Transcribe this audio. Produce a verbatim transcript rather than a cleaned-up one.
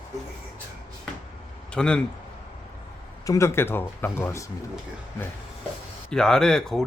여기 괜찮은지. 저는 좀 전께 더 난 것 같습니다. 볼게요. 네. 이 아래 거울.